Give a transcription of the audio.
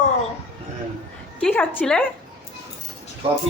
কি খাচ্ছিলে? কফি।